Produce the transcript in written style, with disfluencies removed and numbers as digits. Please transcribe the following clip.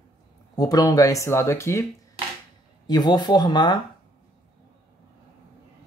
Vou prolongar esse lado aqui e vou formar.